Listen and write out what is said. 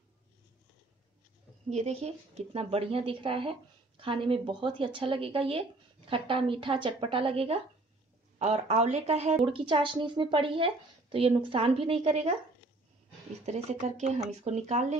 ये देखिए कितना बढ़िया दिख रहा है, खाने में बहुत ही अच्छा लगेगा। ये खट्टा मीठा चटपटा लगेगा। और आंवले का है, गुड़ की चाशनी इसमें पड़ी है तो ये नुकसान भी नहीं करेगा। इस तरह से करके हम इसको निकाल लें।